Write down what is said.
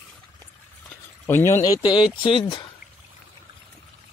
Onion 88 seed.